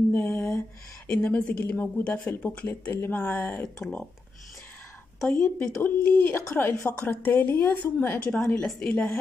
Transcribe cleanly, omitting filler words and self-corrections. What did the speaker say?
النماذج اللي موجودة في البوكلت اللي مع الطلاب. طيب بتقول لي اقرأ الفقرة التالية ثم أجب عن الأسئلة.